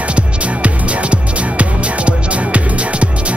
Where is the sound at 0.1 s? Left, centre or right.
Right.